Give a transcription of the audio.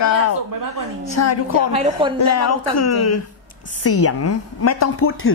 ส่งไปมากกว่านี้ ใช่ทุกคน อยากให้ทุกคนได้ แล้ว มารู้จัก คือ จริง เสียงไม่ต้องพูดถึง